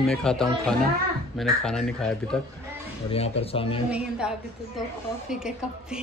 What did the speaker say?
मैं खाता हूँ खाना, मैंने खाना नहीं खाया अभी तक। और यहाँ पर सानिया नींद आ गई तो दो कॉफी के कप।